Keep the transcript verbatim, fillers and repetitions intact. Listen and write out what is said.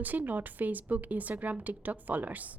Not Facebook, Instagram, TikTok followers.